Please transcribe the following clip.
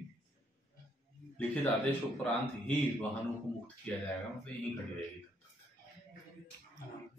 लिखित आदेश उपरांत ही वाहनों को मुक्त किया जाएगा, मतलब यहीं खड़ी रहेगी तब तक।